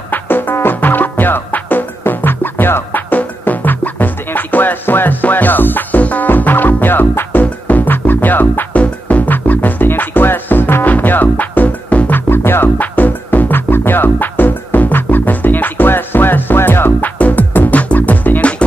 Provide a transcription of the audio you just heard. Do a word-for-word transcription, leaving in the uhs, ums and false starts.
Yo, yo, it's the M C Quest, Quest, Quest. Yo, yo, yo, it's the M C Quest. Yo, yo, yo, it's the M C Quest, Quest, Quest. Yo, it's the M C.